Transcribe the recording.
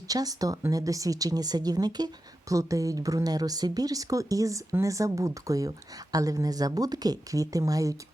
Часто недосвідчені садівники плутають брунеру сибірську із незабудкою, але в незабудки квіти мають